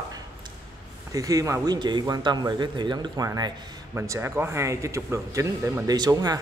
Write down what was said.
Thì khi mà quý anh chị quan tâm về cái thị trấn Đức Hòa này, mình sẽ có hai cái trục đường chính để mình đi xuống ha.